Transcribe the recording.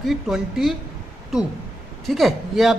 22, ठीक है। ये आप।